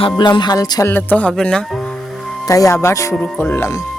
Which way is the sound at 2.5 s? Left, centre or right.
Left.